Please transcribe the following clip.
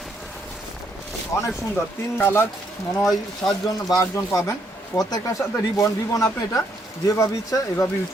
অনেক সুন্দর, তিন কালার, মনে হয় 7 জন বা 8 জন পাবেন। প্রত্যেকটার সাথে রিবন, রিবন আপনি এটা যেভাবে ইচ্ছা এভাবে ইউজ।